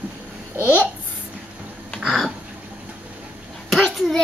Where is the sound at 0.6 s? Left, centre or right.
Left.